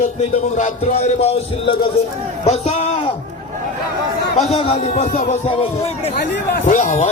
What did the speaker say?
नाही तर मग रात्र आहे रे भाऊ शिल्लक अजून. बसा, बसा खाली, बसा, बसा, बसा. थोडं हवा.